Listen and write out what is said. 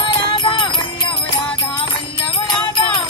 Radha Vallabh Radha Vallabh Radha.